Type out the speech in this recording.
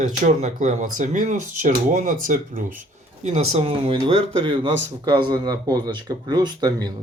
Чорна клема — це мінус, червона — це плюс. І на самому інверторі у нас вказана позначка плюс та мінус.